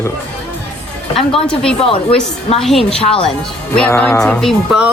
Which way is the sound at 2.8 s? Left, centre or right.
Centre.